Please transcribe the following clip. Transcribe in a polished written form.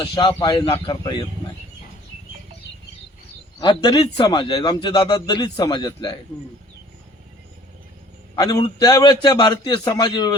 शाप आहे, नाकारता येत नाही. हा दलित समाज आहे. आमचे दादा दलित समाजातले आहेत आणि म्हणून त्यावेळेच्या भारतीय समाज.